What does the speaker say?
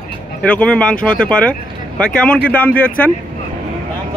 এরকমই মাংস হতে পারে। ভাই কেমন কি দাম দিয়েছেন?